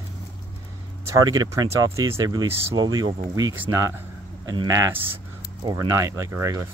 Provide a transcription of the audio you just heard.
It's hard to get a print off these. They release slowly over weeks, not en masse overnight like a regular.